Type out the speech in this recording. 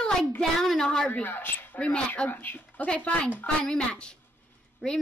Like down in a heartbeat. Rematch. Rematch. Okay, fine, rematch.